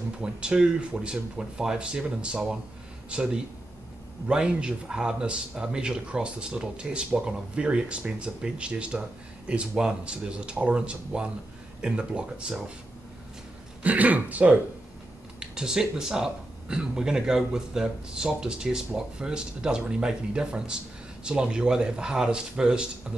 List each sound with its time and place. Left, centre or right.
0.2 s speech: centre
4.3 s speech: centre
13.8 s speech: right
15.5 s speech: centre